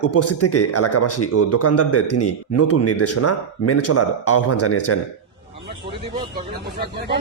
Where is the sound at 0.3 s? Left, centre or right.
Left.